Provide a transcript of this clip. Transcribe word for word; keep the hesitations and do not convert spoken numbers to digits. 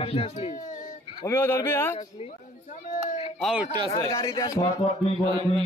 আমিও ধরবি। হ্যাঁ, আউট আছে। পরপর দুই বলে দুই।